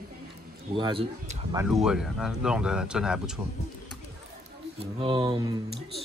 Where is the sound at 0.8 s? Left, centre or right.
Centre.